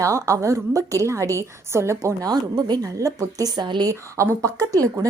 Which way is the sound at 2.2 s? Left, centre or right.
Right.